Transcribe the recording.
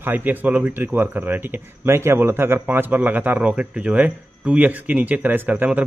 5x वाला भी trick work कर रहा है, ठीक है। मैं क्या बोला था, अगर 5 बार लगातार रॉकेट जो है 2x के नीचे क्रैश करता है, मतलब।